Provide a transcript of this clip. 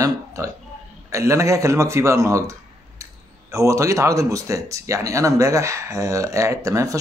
طيب اللي أنا جاي اكلمك فيه بقى النهارده هو طريقه عرض البوستات. يعني أنا امبارح قاعد تمام.